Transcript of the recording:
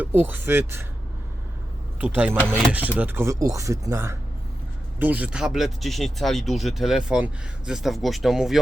Uchwyt. Tutaj mamy jeszcze dodatkowy uchwyt na duży tablet 10 cali, duży telefon, zestaw głośno mówiący.